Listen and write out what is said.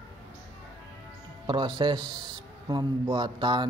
Proses pembuatan.